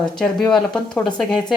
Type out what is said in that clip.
चरबीवालं पण थोडंसं घ्यायचं.